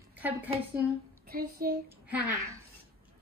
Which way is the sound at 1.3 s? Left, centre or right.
Right.